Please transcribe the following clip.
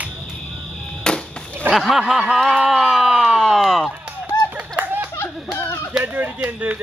You gotta do it again, dude.